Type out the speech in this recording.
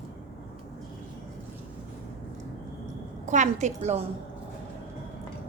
คว่ำติ๊บลง